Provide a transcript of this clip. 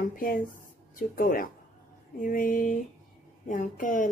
片就够了，因为两个。